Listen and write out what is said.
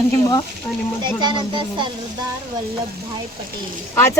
आणि मग त्याच्यानंतर सरदार वल्लभभाई पटेल. आज.